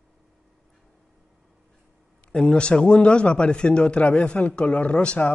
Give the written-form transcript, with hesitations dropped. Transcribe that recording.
En unos segundos va apareciendo otra vez el color rosa.